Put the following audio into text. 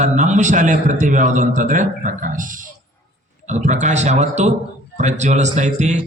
ನಮ್ಮ ಶಾಲೆಯ ಪ್ರತಿಭೆ ಯಾವುದು ಅಂತಂದ್ರೆ ಪ್ರಕಾಶ್. ಅದು ಪ್ರಕಾಶ್ ಯಾವತ್ತು ಪ್ರಜ್ವಲಿಸ್ತೈತಿ.